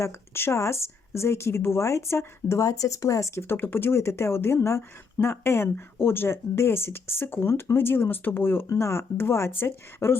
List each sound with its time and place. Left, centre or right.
0.0 s speech: left
3.4 s speech: left